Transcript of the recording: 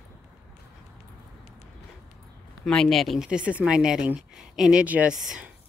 My netting. This is my netting, and it just